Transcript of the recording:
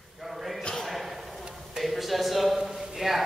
Gonna rain tonight. Paper says so? Yeah.